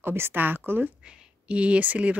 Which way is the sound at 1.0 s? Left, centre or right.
Centre.